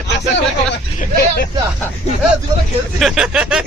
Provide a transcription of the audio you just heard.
জীবনে খেলছি।